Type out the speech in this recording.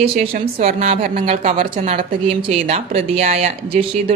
ശേഷം സ്വർണ്ണാഭരണങ്ങൾ കവർച്ച നടത്തുകയും ചെയ്ത പ്രതിയായ ജഷീദുൾ